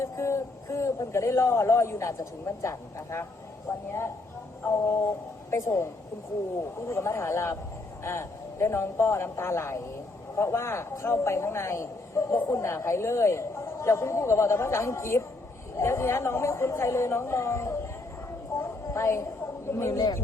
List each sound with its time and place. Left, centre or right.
0.0 s a man's voice: left
4.6 s a man's voice: left
18.5 s a sound: left